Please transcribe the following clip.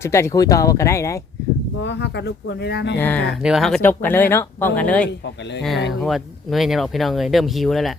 สุดท้ายสิคุยต่อก็ได้ได้ บ่เฮาก็รบกวนเวลาน้อง หรือว่าเฮาก็จบกันเลยเนาะพร้อมกันเลย พร้อมกันเลย เพราะว่าไม่เป็นหยังหรอกพี่น้องเอ้ยเริ่มหิวแล้วแหละ